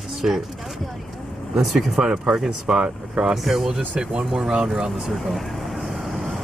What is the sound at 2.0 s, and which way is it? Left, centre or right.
Speech, right.